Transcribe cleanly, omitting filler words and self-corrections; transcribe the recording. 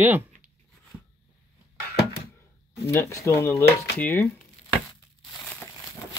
Yeah. Next on the list here.